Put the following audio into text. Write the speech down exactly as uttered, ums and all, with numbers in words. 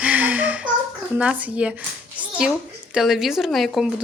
У нас є стіл, телевізор, на якому буду.